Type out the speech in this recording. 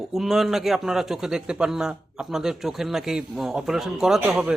উন্নয়ন নাকি আপনারা চোখে দেখতে পান না, আপনাদের চোখের নাকি অপারেশন করাতে হবে।